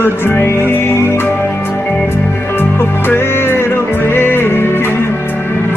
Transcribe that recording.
A dream, afraid of waking.